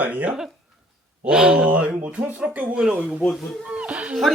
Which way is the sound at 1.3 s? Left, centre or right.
Centre.